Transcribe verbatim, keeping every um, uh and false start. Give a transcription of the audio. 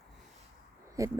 เฮ็ด